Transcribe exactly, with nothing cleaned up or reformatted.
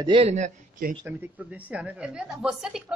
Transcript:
Dele, né? Que a gente também tem que providenciar, né, É verdade. Você tem que